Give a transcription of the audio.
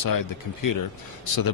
Inside the computer, so the